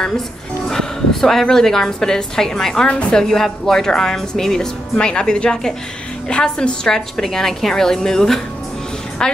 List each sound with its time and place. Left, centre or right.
0.7 s a woman's voice: centre
2.9 s a woman's voice: left
3.2 s speech: centre